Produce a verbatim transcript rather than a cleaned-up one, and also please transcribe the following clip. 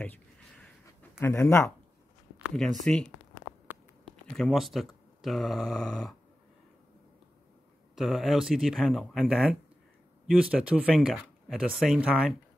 And then now you can see, you can watch the the the L C D panel, and then use the two finger at the same time.